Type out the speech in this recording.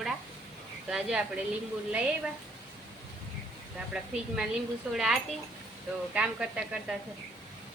તો આજે આપણે લીંબુ લઈ આવ્યા. તો આપણા ફ્રીજમાં લીંબુ સોડા હતી, તો કામ કરતાં કરતાં.